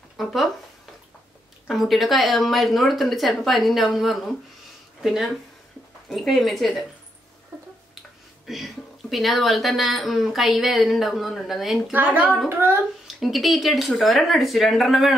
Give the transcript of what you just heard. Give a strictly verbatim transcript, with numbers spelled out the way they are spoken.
അപ്പോൾ അമ്മൂട്ടിയുടെ മരുന്ന് കൊടുത്തിട്ടുണ്ട്, ചിലപ്പോൾ പനി ഉണ്ടാവും എന്ന് പറഞ്ഞു. പിന്നെ ഈ കൈമേ ചെയ്ത് പിന്നെ അതുപോലെ തന്നെ കൈ വേദന ഉണ്ടാവും എന്ന് പറഞ്ഞിട്ടുണ്ടായിരുന്നു. എനിക്ക് എനിക്ക് ടി ടി അടിച്ചു കേട്ടോ, ഒരെണ്ണം അടിച്ചു, രണ്ടെണ്ണം വേണം.